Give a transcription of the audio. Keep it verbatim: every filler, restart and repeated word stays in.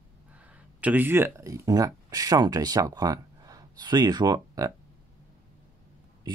这个月你看上窄下宽，所以说，哎。